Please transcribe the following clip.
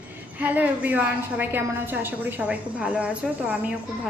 Hello everyone, সবাই কেমন আছো? আশা করি সবাই খুব ভালো আছো। তো আমিও খুব ভালো।